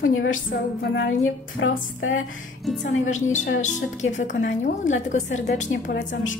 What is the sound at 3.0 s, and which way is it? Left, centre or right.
A woman's voice, left.